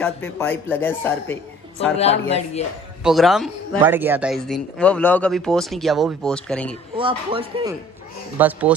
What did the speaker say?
छत पे पाइप लगा है सर पे, सर फट गया, प्रोग्राम बढ़ गया था इस दिन। वो व्लॉग अभी पोस्ट नहीं किया, वो भी पोस्ट करेंगे। वो आप पोस्ट करें, बस पोस्ट।